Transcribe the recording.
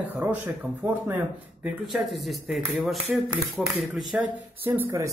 Хорошие, комфортные. Переключатель здесь стоит RevoShift, легко переключать. 7 скоростей.